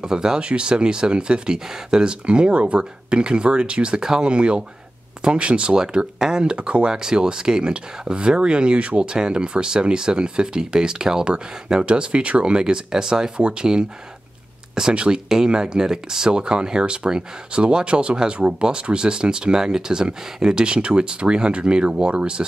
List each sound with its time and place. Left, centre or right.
0.0 s speech: centre